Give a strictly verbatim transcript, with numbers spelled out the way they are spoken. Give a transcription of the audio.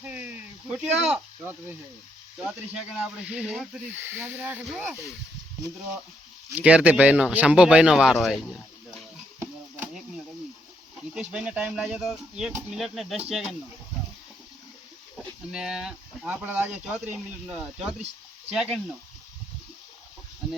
ફૂટ્યો. ચોત્રીસ ચોત્રીસ સેકન્ડ આપણે શી છે યાદ રાખજો. મિત્રો. કીર્તિભાઈ નો, શંભુભાઈ નો વારો આવી ગયો. બરોબર, એક મિનિટ, એક મિનિટ. હિતેશભાઈને ટાઈમ લાગ્યો તો એક મિનિટ ને દસ સેકન્ડ નો અને આપણે લાગ્યો ચોત્રીસ મિનિટ નો, ચોત્રીસ સેકન્ડ નો. અને.